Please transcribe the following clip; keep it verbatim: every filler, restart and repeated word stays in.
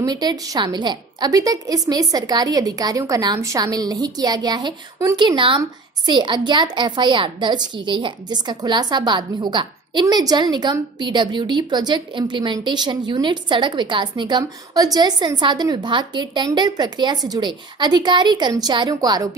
Limited शामिल है। अभी तक इसमें सरकारी अधिकारियों का नाम शामिल नहीं किया गया है। उनके नाम से अज्ञात F I R दर्ज की गई है, जिसका खुलासा बाद में होगा। इनमें जल निगम, P W D project implementation unit, सड़क विकास निगम और जल संसाधन विभाग के टेंडर प्रक्रिया से जुड़े अधिकारी कर्मचारियों को आरोपी।